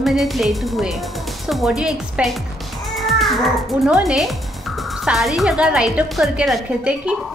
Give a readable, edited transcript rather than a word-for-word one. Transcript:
Minute late हुए। So what do you expect? उन्होंने सारी जगह राइट अप करके रखे थे कि।